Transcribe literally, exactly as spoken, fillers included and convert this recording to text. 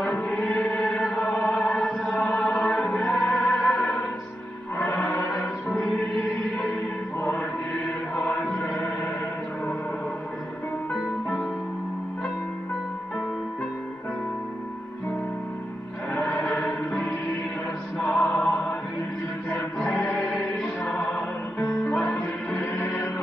Forgive us our debts as we forgive our debtors. And lead us not into temptation, but deliver.